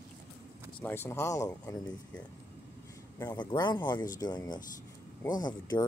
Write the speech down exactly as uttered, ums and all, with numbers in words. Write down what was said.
It's nice and hollow underneath here. Now, if a groundhog is doing this, we'll have dirt.